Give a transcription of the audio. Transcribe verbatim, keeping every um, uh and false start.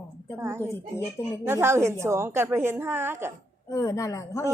แต่มันตัวสิตีจังได๋ แล้วถ้าเห็นสองกันไปเห็นห้ากัน เออนั่นล่ะเฮา